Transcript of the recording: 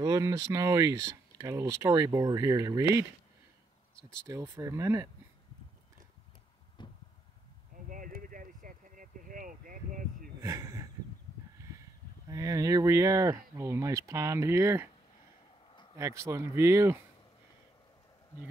In the Snowies. Got a little storyboard here to read. Sit still for a minute. Oh wow, you're the guy we saw coming up the hill. God bless you. And here we are, a little nice pond here. Excellent view. You